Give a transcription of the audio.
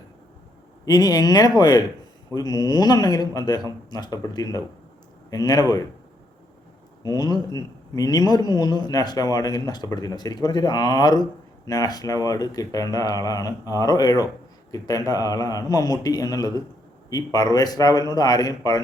ഇനി എങ്ങനെ പോയാലും ഒരു 3 എണ്ണമെങ്കിലും അദ്ദേഹം നഷ്ടപ്പെടുത്തിയിട്ടുണ്ടാവും. എങ്ങനെ പോയാലും 3, മിനിമം ഒരു 3 നാഷണൽ അവാർഡെങ്കിലും നഷ്ടപ്പെടുത്തിയിട്ടുണ്ടാവും. ശരിക്കും പറഞ്ഞാൽ ഒരു 6 നാഷണൽ അവാർഡ് കിട്ടേണ്ട ആളാണ്, 6ഓ 7ഓ കിട്ടേണ്ട ആളാണ് മമ്മൂട്ടി എന്നുള്ളത് ഈ പർവേശ് റാവലിനോട് ആരെങ്കിലും പറഞ്ഞു.